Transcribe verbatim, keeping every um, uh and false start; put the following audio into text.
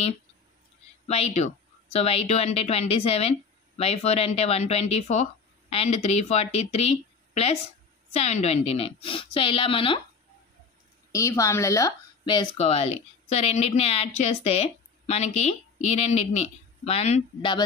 Y two so Y two అంటే twenty seven why four అంటే one twenty four and three forty three plus seven twenty nine so ఇలా మనం ఈ ఫార్ములాలో వేసుకోవాలి. So రెండింటిని add చేస్తే మనకి ఈ రెండింటిని వన్ డబల్.